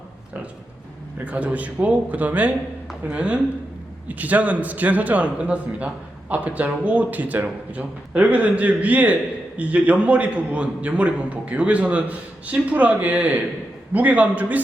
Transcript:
잘라줍니다. 이렇게 가져오시고 그 다음에 그러면은 이 기장 설정하는 거 끝났습니다. 앞에 자르고 뒤에 자르고, 그죠? 여기서 이제 위에 이 옆머리 부분 볼게요. 여기서는 심플하게 무게감 좀.